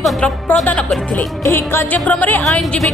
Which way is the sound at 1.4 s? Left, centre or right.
Left.